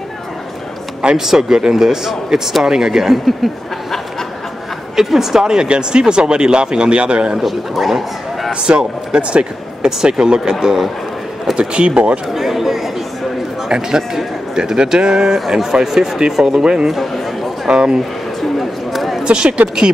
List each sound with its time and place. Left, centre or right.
1.1 s a man's voice: centre
4.9 s a man's voice: centre
5.4 s speech: right
7.4 s speech: centre
8.6 s speech: right
11.5 s speech: right
12.4 s speech: centre
13.7 s speech: right
15.6 s a man's voice: centre
16.4 s speech: right
18.6 s a sound: centre
19.2 s speech: right